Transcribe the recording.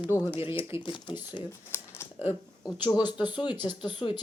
Договір, який підписую. Чого стосується? Стосується.